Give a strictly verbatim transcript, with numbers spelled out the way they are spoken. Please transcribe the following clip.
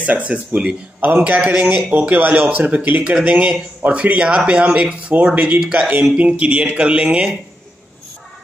Successfully. अब हम क्या करेंगे, ओके वाले ऑप्शन पे क्लिक कर देंगे और फिर यहाँ पे हम एक फोर डिजिट का M pin create कर लेंगे।